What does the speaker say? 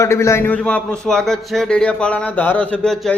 DB live ન્યૂઝમાં આપનું સ્વાગત છે. ડેડિયાપાડાના ધારાસભ્ય.